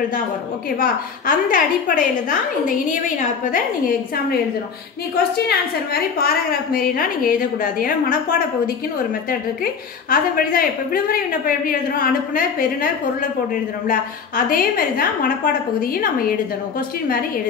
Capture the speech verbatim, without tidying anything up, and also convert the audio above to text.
தான் வரும். ஓகேவா? அந்த அடிப்படையில் தான் இந்த இனியவை நாற்பதை நீங்கள் எக்ஸாமில் எழுதணும். நீ கொஸ்டின் ஆன்சர் மாதிரி பாராகிராஃப் மாரிலாம் நீங்கள் எழுதக்கூடாது. ஏன்னா மனப்பாட பகுதிக்குன்னு ஒரு மெத்தட் இருக்குது, அதை வழி தான். இப்போ விடுமுறை விண்ணப்பம் எப்படி எழுதணும்? அனுப்புனர், பெறுநர், பொருளை போட்டு எழுதணும்ல, அதே மாதிரி தான் மனப்பாட பகுதியும் நம்ம எழுதணும். கொஸ்டின் மாதிரி எழுத.